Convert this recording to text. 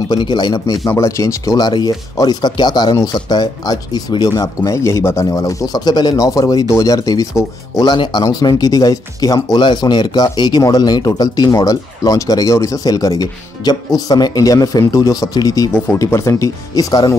Company के lineup में इतना बड़ा चेंज क्यों ला रही है और इसका क्या कारण हो सकता है, आज इस वीडियो में आपको मैं यही बताने वाला हूँ। तो सबसे पहले 9 फरवरी 2023 को ओला ने अनाउंसमेंट की थी गाइस कि हम ओला S1 air का एक ही मॉडल नहीं, total 3 model launch करेंगे और इसे सेल करेंगे। जब उस समय इंडिया में फेम 2 जो सब्सिडी थी वो 40% थी, इस कारण।